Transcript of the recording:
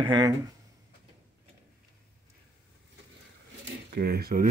Hang. Okay, so